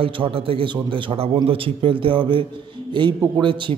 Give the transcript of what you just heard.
6টা থেকে সন্ধ্যে 6টা পর্যন্ত ছিপ ফেলতে হবে। এই পুকুরে ছিপ।